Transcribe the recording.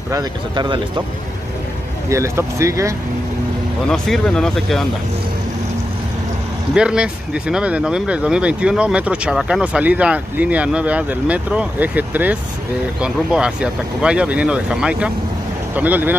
Esperar de que se tarda el stop. Y el stop sigue, o no sirven, o no sé qué onda. Viernes 19 de noviembre del 2021, Metro Chabacano, salida línea 9A del metro, eje 3, con rumbo hacia Tacubaya, viniendo de Jamaica. Tu amigo el Divino.